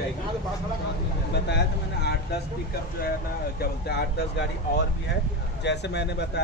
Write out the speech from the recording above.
बताया था मैंने 8-10 पिकअप जो है ना, क्या बोलते हैं, 8-10 गाड़ी और भी है। जैसे मैंने बताया।